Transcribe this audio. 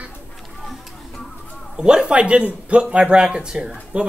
What if I didn't put my brackets here? What